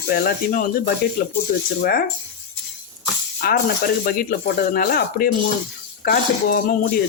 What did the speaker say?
இப்போ எல்லாத்தையுமே வந்து பக்கெட்டில் போட்டு வச்சுருவேன். ஆறின பிறகு பக்கெட்டில் போட்டதுனால அப்படியே காற்று போகாமல் மூடி.